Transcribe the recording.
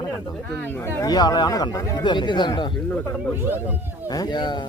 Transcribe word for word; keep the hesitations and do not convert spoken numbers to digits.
കണ്ടത്. ഈ ആളെയാണ് കണ്ടത്. ഇത് തന്നെ, ഇത് തന്നെ. ഏ?